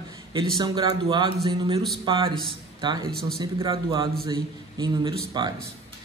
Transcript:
Eles são graduados em números pares, tá? Eles são sempre graduados aí em números pares.